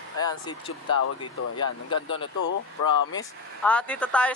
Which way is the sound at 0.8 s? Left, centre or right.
Left.